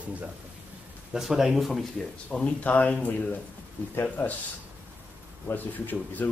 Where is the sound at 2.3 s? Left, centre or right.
Left.